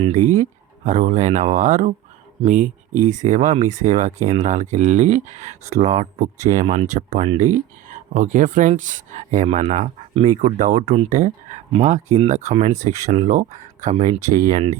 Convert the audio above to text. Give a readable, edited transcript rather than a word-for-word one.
అర్హులైన వారు మీ ఈ సేవ మీ సేవా కేంద్రాలకు వెళ్ళి స్లాట్ బుక్ చేయమని చెప్పండి. ఓకే ఫ్రెండ్స్, ఏమైనా మీకు డౌట్ ఉంటే మా కింద కమెంట్ సెక్షన్లో కమెంట్ చేయండి.